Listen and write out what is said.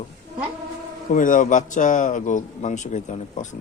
হ্যাঁ? কুমির বাচ্চা গো মাংস খাইতে অনেক পছন্দ।